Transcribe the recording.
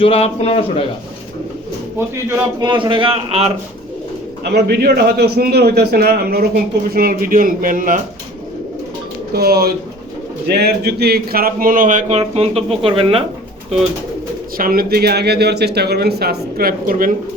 জোড়া 1500 টাকা, প্রতি জোড়া 1500 টাকা। আর আমার ভিডিওটা হয়তো সুন্দর হইতেছে না, আমরা ওরকম professional video man না, তো যে যদি খারাপ মনে হয় কোনো মন্তব্য করবেন না, তো সামনের দিকে আগে দেওয়ার চেষ্টা করবেন, সাবস্ক্রাইব করবেন।